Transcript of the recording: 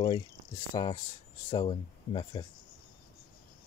This fast sowing method.